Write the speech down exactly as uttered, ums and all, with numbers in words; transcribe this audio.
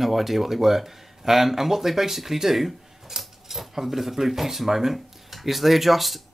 No idea what they were. Um, and what they basically do, have a bit of a Blue Peter moment, is they adjust.